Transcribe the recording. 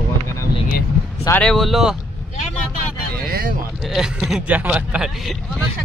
भगवान का नाम लेंगे सारे, बोलो जय माता। जय माता।